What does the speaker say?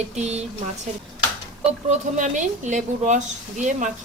এটি মাছের। তো প্রথমে আমি লেবুর রস দিয়ে মাখিয়ে।